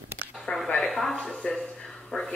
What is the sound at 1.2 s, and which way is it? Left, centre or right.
Speech, centre.